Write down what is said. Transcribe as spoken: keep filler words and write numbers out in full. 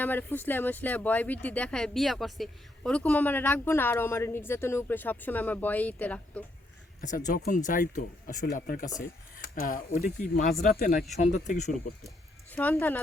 আমার ফুসলে মশলে ভয় বৃদ্ধি দেখায় বিয়া করছে, ওরকম আমার রাখবো না, আরও আমার নির্যাতনের উপরে সবসময় আমার ভয়েইতে রাখতো। আচ্ছা, যখন যাইতো আসলে আপনার কাছে আহ, ওইটা কি মাঝরাতে নাকি সন্ধ্যার থেকে শুরু করতো? সন্ধ্যা না।